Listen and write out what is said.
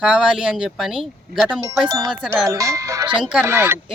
కావాలి అని చెప్పని గత 30 సంవత్సరాలుగా శంకర్ నాయక్.